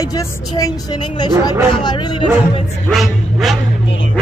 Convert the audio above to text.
I just changed in English right now. I really don't know it.